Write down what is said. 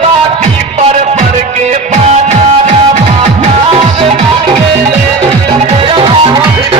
पर के।